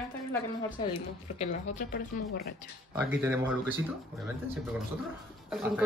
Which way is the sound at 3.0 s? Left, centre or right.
Centre.